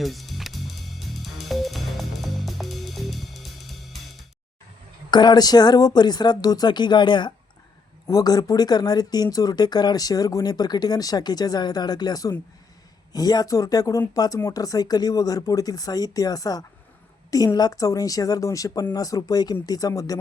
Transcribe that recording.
कराड शहर व परिसरात दुचाकी गाड्या व घरफोडी करणारे तीन चोरटे कराड शहर गुन्हे प्रकटीकरण शाखेच्या जाळ्यात अडकले असून या चोरट्याकडून पाच मोटरसायकली व घरफोडीतील साहित्य असा 3,84,250 रुपये किमतीचा मुद्देमाल.